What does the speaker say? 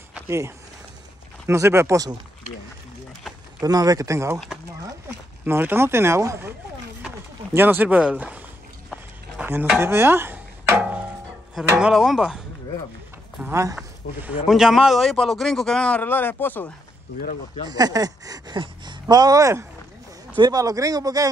Y no sirve el pozo. Bien, bien. Pero no ve que tenga agua. No, ahorita no tiene agua. Ya no sirve. Ya no sirve ya. Se arruinó la bomba. Ajá. Un llamado ahí para los gringos que vengan a arreglar el pozo. Estuviera goteando. Vamos a ver. Sí, para los gringos porque hay